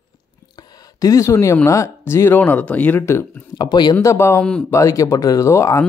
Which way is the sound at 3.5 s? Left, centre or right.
Left.